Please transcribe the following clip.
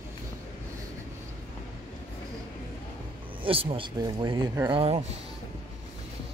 This must be a weed eater aisle.